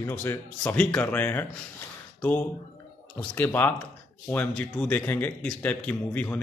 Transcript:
दिनों से सभी कर रहे हैं। तो उसके बाद OMG 2 देखेंगे किस टाइप की मूवी होने।